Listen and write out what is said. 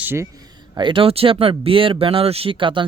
আর এটা হচ্ছে আপনার বিয়ের বেনারসি কাতান।